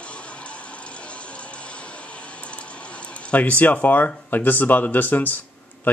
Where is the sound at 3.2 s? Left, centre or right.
Left.